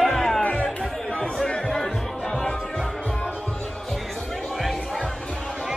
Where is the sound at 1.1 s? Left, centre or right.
Centre.